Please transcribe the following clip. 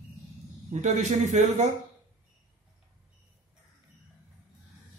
उलट्या दिशेने फिरेल का?